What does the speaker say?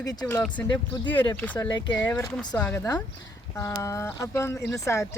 കിച്ചു വ്ളോഗ്സിന്റെ പുതിയൊരു എപ്പിസോഡിലേക്ക് ഏവർക്കും സ്വാഗതം. അപ്പം ഇന്ന്.